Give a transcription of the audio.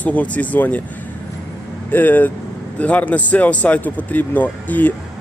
В цій зоні. Гарне SEO сайту потрібно і.